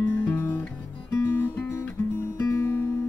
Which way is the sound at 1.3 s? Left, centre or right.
Left.